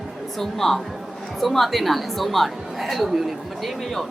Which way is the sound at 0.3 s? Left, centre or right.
Centre.